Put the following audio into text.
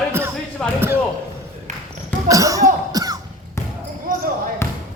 말해줘, 스위치 말해줘. 좀 더 벌려. 좀 무너져. 아예.